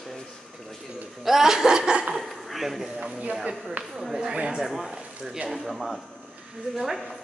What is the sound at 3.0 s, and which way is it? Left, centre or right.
Speech, centre.